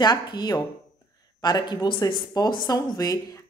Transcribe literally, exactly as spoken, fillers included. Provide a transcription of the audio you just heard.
Aqui, ó, para que vocês possam ver.